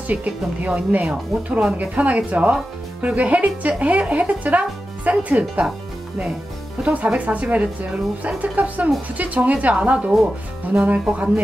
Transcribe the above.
수 있게끔 되어 있네요. auto로 하는 게 편하겠죠. 그리고 헤르츠랑 cent 값. 네, 보통 440Hz, 그리고 cent 값은 뭐 굳이 정하지 않아도 무난할 것 같네요.